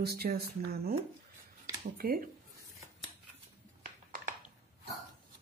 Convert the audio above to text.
Use చేస్తున్నాను. Okay.